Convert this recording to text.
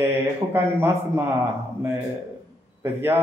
Έχω κάνει μάθημα με παιδιά.